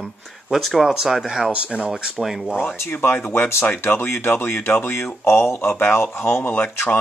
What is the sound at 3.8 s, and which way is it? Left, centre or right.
Speech, left.